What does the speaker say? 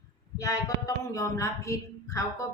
ยายก็ต้องยอมรับผิดเขาก็